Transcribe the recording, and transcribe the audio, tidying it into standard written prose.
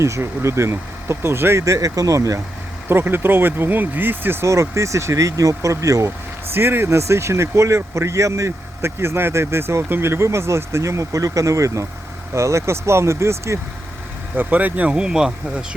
Іншу людину. Тобто вже йде економія. Трьохлітровий двигун, 240 тисяч ріднього пробігу. Сірий насичений колір, приємний, такий, знаєте, десь автомобіль вимазалось, на ньому пилюка не видно. Легкосплавні диски, передня гума.